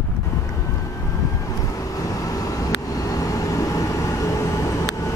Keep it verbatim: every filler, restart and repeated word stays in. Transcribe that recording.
(no speech)